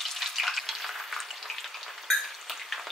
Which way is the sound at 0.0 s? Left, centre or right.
Centre.